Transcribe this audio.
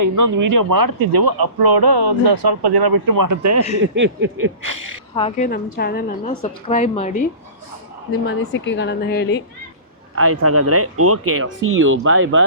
ಇನ್ನೊಂದು ವಿಡಿಯೋ ಮಾಡ್ತಿದ್ದೆವು, ಅಪ್ಲೋಡ್ ಒಂದು ಸ್ವಲ್ಪ ದಿನ ಬಿಟ್ಟು ಮಾಡ್ತೇವೆ. ಹಾಗೆ ನಮ್ಮ ಚಾನಲನ್ನು ಸಬ್ಸ್ಕ್ರೈಬ್ ಮಾಡಿ, ನಿಮ್ಮ ಅನಿಸಿಕೆಗಳನ್ನು ಹೇಳಿ. ಆಯ್ತು, ಹಾಗಾದರೆ okay, see you, bye bye.